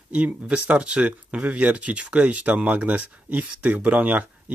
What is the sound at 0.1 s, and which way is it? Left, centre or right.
Speech, right.